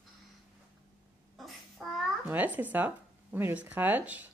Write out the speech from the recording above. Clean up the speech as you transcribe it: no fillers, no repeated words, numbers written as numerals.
Ça. Ouais, c'est ça. On met le scratch.